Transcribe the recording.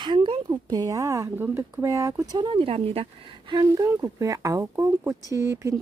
황금구페야, 황금구페야 9,000원이랍니다. 황금구페야 아홉 꽃이 핀.